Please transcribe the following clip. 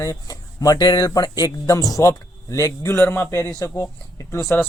Material પણ એકદમ soft, રેગ્યુલરમાં પહેરી શકો એટલું સરસ.